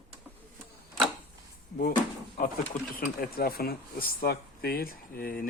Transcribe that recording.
Bu atık kutusunun etrafını ıslak değil,